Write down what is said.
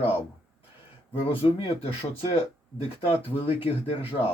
Ви розумієте, що це диктат великих держав.